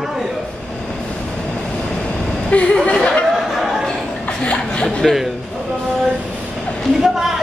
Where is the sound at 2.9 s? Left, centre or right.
Left.